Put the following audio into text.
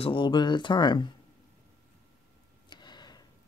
A little bit at a time.